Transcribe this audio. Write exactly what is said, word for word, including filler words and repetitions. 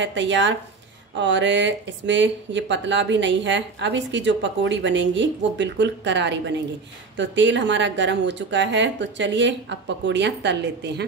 तैयार और इसमें ये पतला भी नहीं है। अब इसकी जो पकौड़ी बनेंगी वो बिल्कुल करारी बनेंगी। तो तेल हमारा गर्म हो चुका है, तो चलिए अब पकौड़ियाँ तल लेते हैं।